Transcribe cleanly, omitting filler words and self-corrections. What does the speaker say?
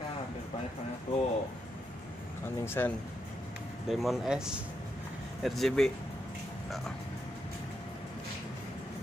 Biar panas-panas tuh. Running Sen Demon S RGB.